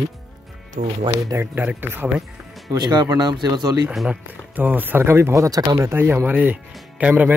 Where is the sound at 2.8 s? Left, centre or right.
Right.